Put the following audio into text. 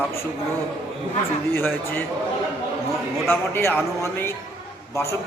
বাক্সগুলো চুরি হয়েছে। মোটামুটি আনুমানিক 62।